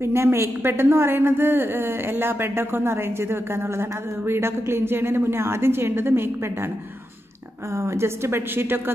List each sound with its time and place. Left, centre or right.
0.0 s a woman's voice: right
7.7 s a woman's voice: right